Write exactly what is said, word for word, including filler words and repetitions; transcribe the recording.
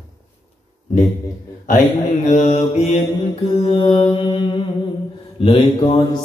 Nên anh ở biên cương lời con.